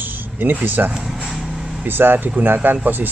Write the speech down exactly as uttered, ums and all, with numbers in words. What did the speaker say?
Ini bisa bisa digunakan posisi.